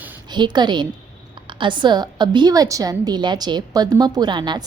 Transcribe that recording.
हे करेन असं अभिवचन दिल्याचे पद्मपुराणात.